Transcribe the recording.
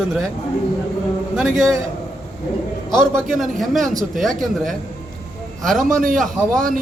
ಅಂದರೆ ನನಗೆ ಅವ್ರ ಬಗ್ಗೆ ನನಗೆ ಹೆಮ್ಮೆ ಅನಿಸುತ್ತೆ. ಯಾಕೆಂದರೆ ಅರಮನೆಯ ಹವಾ.